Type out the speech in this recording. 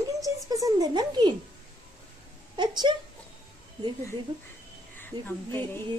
नमकीन चीज पसंद है, नमकीन। अच्छा देखो देखो देखो, ये।